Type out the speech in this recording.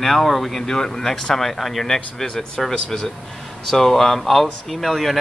Now, or we can do it next time on your next visit, service visit. So I'll email you an